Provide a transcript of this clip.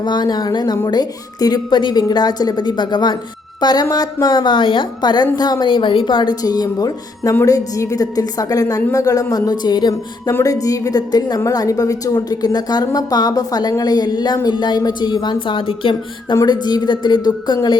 ഭഗവാനാണ് നമ്മുടെ തിരുപ്പതി വെങ്കടാചലപതി ഭഗവാൻ. പരമാത്മാവായ പരന്ധാമനെ വഴിപാട് ചെയ്യുമ്പോൾ നമ്മുടെ ജീവിതത്തിൽ സകല നന്മകളും വന്നു ചേരും. നമ്മുടെ ജീവിതത്തിൽ നമ്മൾ അനുഭവിച്ചു കൊണ്ടിരിക്കുന്ന കർമ്മ പാപ ഫലങ്ങളെയെല്ലാം ഇല്ലായ്മ ചെയ്യുവാൻ സാധിക്കും. നമ്മുടെ ജീവിതത്തിലെ ദുഃഖങ്ങളെ